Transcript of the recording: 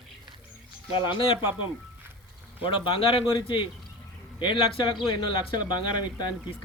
వాళ్ళ అన్నయ్య పాపం వాడు బంగారం గురించి 7 లక్షలకు ఎన్నో లక్షల బంగారం ఇస్తా అని తీసుకు.